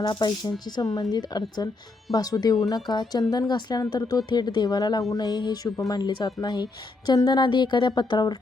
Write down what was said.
पैशांशी संबंधित अडचण भासू देऊ नका. चंदन घासल्यानंतर तो थेट देवाला लागू नये, हे शुभ मानले जात नाही. चंदन आधी एखाद्या पत्रावर.